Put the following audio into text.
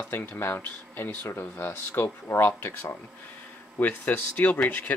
Nothing to mount any sort of scope or optics on. With the Steel Breech kit,